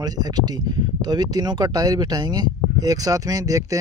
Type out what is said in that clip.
XT। तो अभी तीनों का टायर बिठाएंगे एक साथ में, देखते हैं।